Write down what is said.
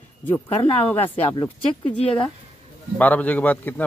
जो करना होगा से आप लोग चेक कीजिएगा। 12 बजे के बाद कितना?